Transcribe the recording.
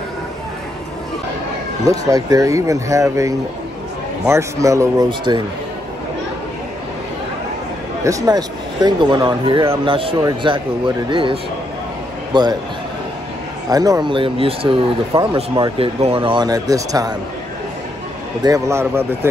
Looks like they're even having marshmallow roasting. It's a nice thing going on here. I'm not sure exactly what it is, but I normally am used to the farmer's market going on at this time. But they have a lot of other things.